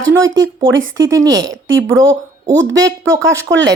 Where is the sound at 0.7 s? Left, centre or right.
Right.